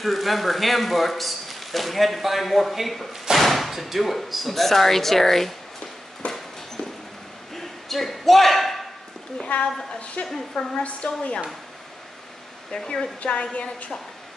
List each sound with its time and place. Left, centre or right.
0.0 s a man's voice: centre
6.2 s a sound: left
7.5 s a sound: centre
9.5 s a woman's voice: left
10.2 s a woman's voice: centre
10.8 s a woman's voice: left
12.7 s a woman's voice: centre